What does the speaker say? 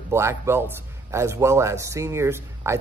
Black belts, as well as seniors. I